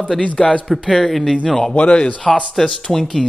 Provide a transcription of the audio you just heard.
That these guys prepare in these, you know, whether it's Hostess Twinkies.